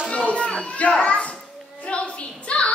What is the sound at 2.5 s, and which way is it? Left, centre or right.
Music, left.